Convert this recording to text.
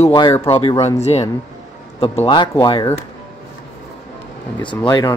Wire probably runs in. The black wire, I can get some light on.